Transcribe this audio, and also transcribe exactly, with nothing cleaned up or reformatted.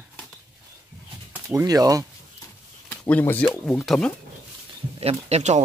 Uống nhiều không? Ui nhưng mà rượu uống thấm lắm. Em em cho.